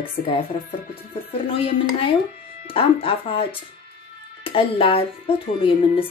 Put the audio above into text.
ስጋ ያፈረፈርኩትን ፍርፍር ነው የምናየው። በጣም ጣፋጭ፣ ቀላል፣ በቶሎ።